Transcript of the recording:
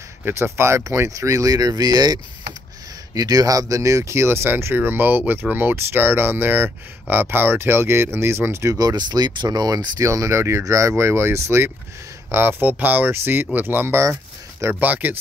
It's a 5.3 liter V8. You do have the new keyless entry remote with remote start on there, power tailgate, and these ones do go to sleep, so no one's stealing it out of your driveway while you sleep. Full power seat with lumbar. They're bucket